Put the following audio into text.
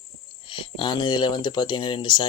நான் இதில் வந்து பார்த்தீங்கன்னா 2.